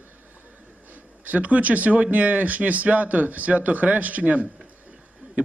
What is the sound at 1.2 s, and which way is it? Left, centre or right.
Speech, right.